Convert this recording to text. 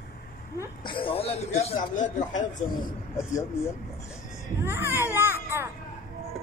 ولا اللي بيعمل عملية جراحية في زمان. هات يا ابني يلا. لا.